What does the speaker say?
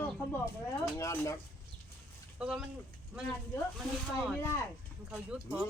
เขาบอกแล้ว งานหนัก เพราะว่ามัน งานเยอะ มันไปไม่ได้ มันเขายุดพร้อม